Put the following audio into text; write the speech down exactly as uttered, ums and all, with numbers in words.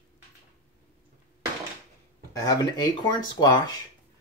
I have an acorn squash.